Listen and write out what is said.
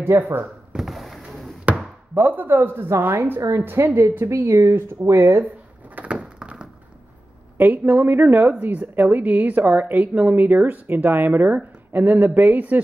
Differ. Both of those designs are intended to be used with 8 millimeter nodes. These LEDs are 8 millimeters in diameter, and then the base is